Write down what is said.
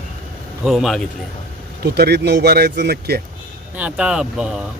हो, मागितले. तुतारीतनं उभा राहायचं नक्की आहे? नाही, आता.